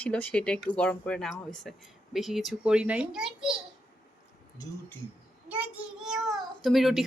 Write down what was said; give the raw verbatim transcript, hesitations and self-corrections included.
ছিল, সেটা একটু গরম করে নেওয়া হয়েছে, বেশি কিছু করি নাই। তুমি রুটি।